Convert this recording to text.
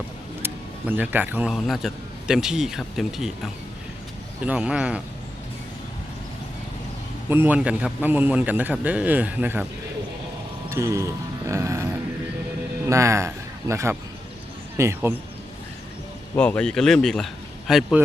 บรรยากาศของเราน่าจะเต็มที่ครับเต็มที่เอา พี่น้องมา มวนๆกันครับมามวนๆกันนะครับ เด้อนะครับ ที่ หน้านะครับ นี่ผม บอกกันอีกก็เริ่มอีกละไฮเปอร์